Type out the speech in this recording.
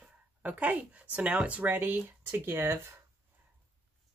Okay, so now it's ready to give.